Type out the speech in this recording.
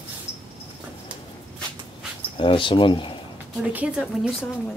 Someone. Well, the kids, when you saw them, were